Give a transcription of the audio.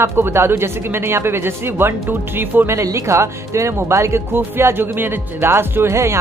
आपको बता दूं, जैसे कि मैंने यहाँ पे जैसे 1 2 3 4 मैंने लिखा तो मैंने मोबाइल के खुफिया जो कि मैंने राज जो है यहाँ।